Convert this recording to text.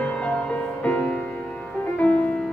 (no speech)